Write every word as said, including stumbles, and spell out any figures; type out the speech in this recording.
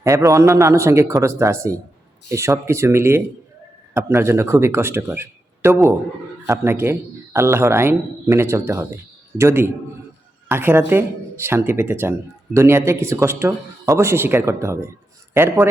এরপর অন্যান্য আনুষঙ্গিক খরচ তো আছেই। এই সব কিছু মিলিয়ে আপনার জন্য খুবই কষ্টকর। তবুও আপনাকে আল্লাহর আইন মেনে চলতে হবে যদি আখেরাতে শান্তি পেতে চান। দুনিয়াতে কিছু কষ্ট অবশ্যই স্বীকার করতে হবে। এরপরে।